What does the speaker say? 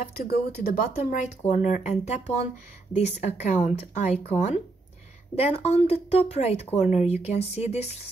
Have to go to the bottom right corner and tap on this account icon. Then on the top right corner you can see this